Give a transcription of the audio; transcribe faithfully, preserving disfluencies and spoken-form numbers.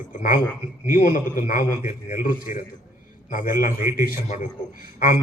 ನಾವು, ನೀವು ಅನ್ನೋ ಬದಲು ನಾವು ಅಂತ ಹೇಳ್ತೀನಿ, ಎಲ್ಲರೂ ಸೇರೋದು. ನಾವೆಲ್ಲ ಮೆಡಿಟೇಷನ್ ಮಾಡಬೇಕು. ಆ.